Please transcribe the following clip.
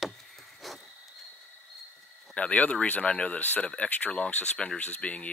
Now the other reason I know that a set of extra long suspenders is being